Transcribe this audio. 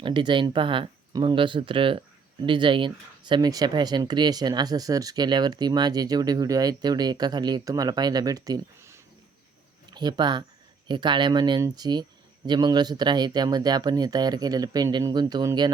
Design पहा, मंगळसूत्र design समीक्षा fashion creation असं search केल्यावरती माझे जेवढे व्हिडिओ आहेत तेवढे एकाखाली एक तुम्हाला पाहायला भेटतील. हे पहा, हे काळ्या मण्यांची जे मंगळसूत्र आहे त्यामध्ये आपण हे तयार केलेलं पेंडंट गुंतवून घेणार.